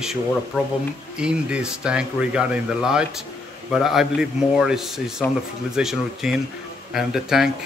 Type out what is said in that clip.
Issue or a problem in this tank regarding the light, but I believe more is on the fertilization routine, and the tank.